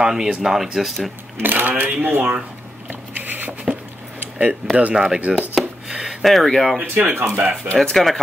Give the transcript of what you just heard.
Economy is non-existent. Not anymore. It does not exist. There we go. It's gonna come back, though. It's gonna come.